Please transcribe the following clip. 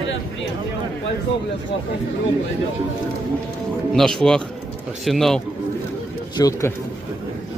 Наш флаг, Арсенал, четко.